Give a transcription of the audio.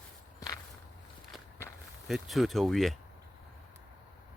배추 저 위에.